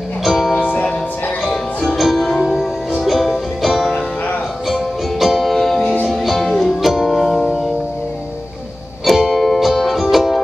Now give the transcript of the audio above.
Sagittarius. In the house.